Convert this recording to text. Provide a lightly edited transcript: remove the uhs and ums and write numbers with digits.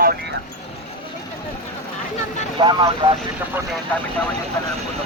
या माऊली, फोटो एका मिनिटामध्ये कलर फोटो.